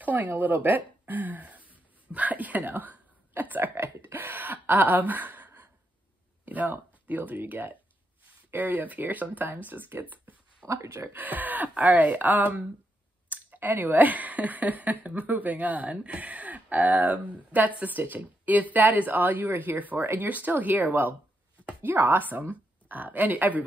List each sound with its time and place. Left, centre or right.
0.0 s a woman's voice: right
10.7 s speech: right
11.1 s speech: right